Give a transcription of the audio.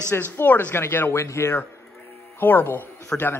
Florida's going to get a win here. Horrible for Devin.